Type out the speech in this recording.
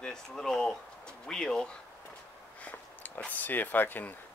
This little wheel, let's see if I can.